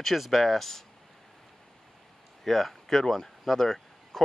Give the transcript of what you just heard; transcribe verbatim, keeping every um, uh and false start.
Bass. Yeah, good one. Another.